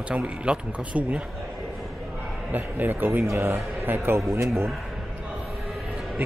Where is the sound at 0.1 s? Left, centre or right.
Right.